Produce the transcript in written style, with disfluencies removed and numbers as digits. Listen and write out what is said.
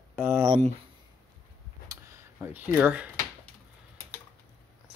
Right here.